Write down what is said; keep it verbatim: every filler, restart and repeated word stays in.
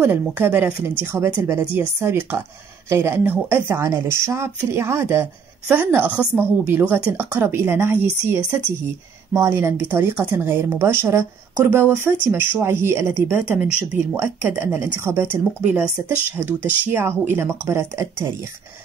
المكابرة في الانتخابات البلدية السابقة، غير أنه أذعن للشعب في الإعادة، فهنأ خصمه بلغة أقرب إلى نعي سياسته، معلنا بطريقة غير مباشرة قرب وفاة مشروعه الذي بات من شبه المؤكد أن الانتخابات المقبلة ستشهد تشييعه إلى مقبرة التاريخ.